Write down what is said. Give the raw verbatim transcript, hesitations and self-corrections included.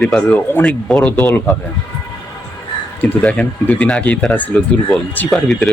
ভাবে অনেক বড় দল ভাবে, কিন্তু দেখেন দুদিন আগেই তারা ছিল দুর্বল, চিপার ভিতরে।